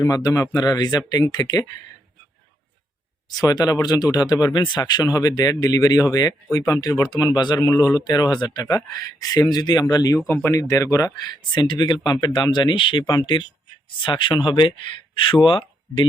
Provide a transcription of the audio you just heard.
মাধ্যমে আপনারা reserve tank থেকে ছয়তলা পর্যন্ত উঠাতে পারবেন। সাকশন হবে 1.5, ডেলিভারি হবে 1। ওই পাম্পটির বর্তমান বাজার মূল্য হলো 13,000 টাকা। সেম যদি আমরা লিউ কোম্পানির 1.5 গোড়া সেন্ট্রিফিক্যাল পাম্পের দাম জানি, সেই পাম্পটির সাকশন হবে 1.25।